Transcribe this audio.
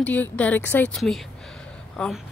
That excites me.